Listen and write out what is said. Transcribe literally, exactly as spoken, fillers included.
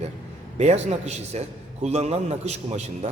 Beyaz nakış ise kullanılan nakış kumaşında.